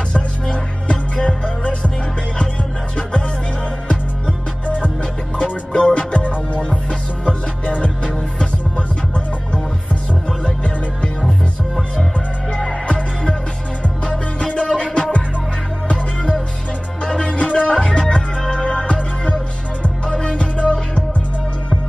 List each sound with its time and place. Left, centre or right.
0.1 s music: left
5.4 s music: centre
10.4 s music: centre
12.5 s music: centre
17.0 s music: centre